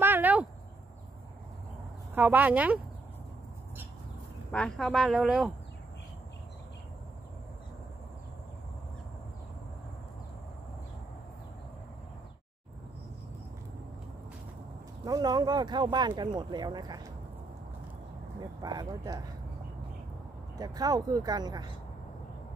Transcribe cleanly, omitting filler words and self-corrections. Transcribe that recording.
บ้านเร็ว เข้าบ้านยัง ไปเข้าบ้านเร็วๆ น้องๆก็เข้าบ้านกันหมดแล้วนะคะ แม่ป่าก็จะเข้าคือกันค่ะ